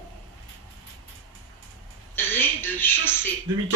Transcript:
Rez-de-chaussée.